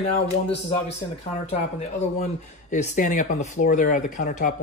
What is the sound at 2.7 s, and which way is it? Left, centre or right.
Speech, left.